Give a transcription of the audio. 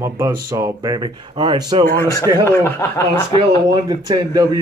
A buzzsaw, baby. All right, so on a scale of 1 to 10